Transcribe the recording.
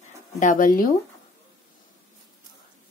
W.